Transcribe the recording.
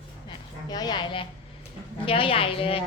น่ะเคี้ยวใหญ่เลยเคี้ยวใหญ่เลย